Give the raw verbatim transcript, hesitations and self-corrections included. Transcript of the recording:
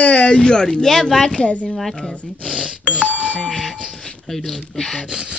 You already know. Yeah, my cousin, my cousin. Uh, uh, oh, hey, how you doing? Okay.